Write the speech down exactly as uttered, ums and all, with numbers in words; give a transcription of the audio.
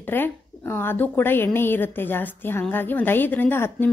ಅದು ಕೂಡ ಎಣ್ಣೆ ಇರುತ್ತೆ ಜಾಸ್ತಿ. ಹಾಗಾಗಿ ಒಂದು ಐದರಿಂದ ಹತ್ತು ನಿಮಿಷ.